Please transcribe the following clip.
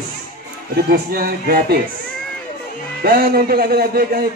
Jadi busnya gratis. Dan untuk adik-adik yang